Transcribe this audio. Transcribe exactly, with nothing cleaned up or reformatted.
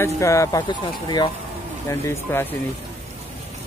Juga bagus Mas Priyo yang di sebelah sini.